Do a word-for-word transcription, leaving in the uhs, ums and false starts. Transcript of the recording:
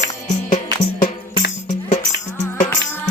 (no speech)